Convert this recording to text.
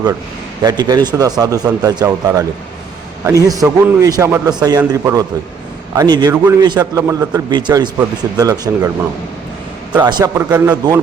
गड या ठिकाणी सुद्धा साधू संतांचे अवतार आले. आणि हे सगुण वेशामधलं सह्याद्री पर्वत होय आणि निर्गुण वेशातलं म्हणलं तर 42 पद शुद्ध लक्षणगड म्हणून. तर अशा प्रकारे दोन.